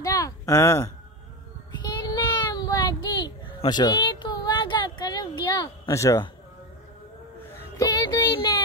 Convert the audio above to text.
हां। फिर मैं अम्ब खाद्धी। अच्छा। फिर तू गाकर गया। अच्छा। फिर दुई मैं।